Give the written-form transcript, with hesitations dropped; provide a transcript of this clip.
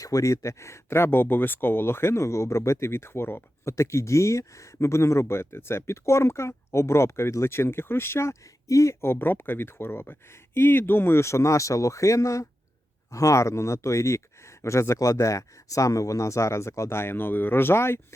Хворіти. Треба обов'язково лохину обробити від хвороби. От такі дії ми будемо робити. Це підкормка, обробка від личинки хруща і обробка від хвороби. І думаю, що наша лохина гарно на той рік вже закладе, саме вона зараз закладає новий урожай.